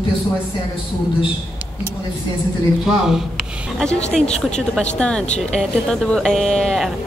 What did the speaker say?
Pessoas cegas, surdas e com deficiência intelectual? A gente tem discutido bastante, tentando